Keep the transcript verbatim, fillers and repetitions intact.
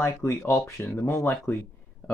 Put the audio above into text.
Likely option, the more likely